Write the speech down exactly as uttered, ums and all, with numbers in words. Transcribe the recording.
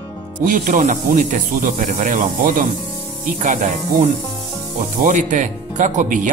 Ujutro napunite sudoper vrelom vodom i kada je pun, otvorite kako bi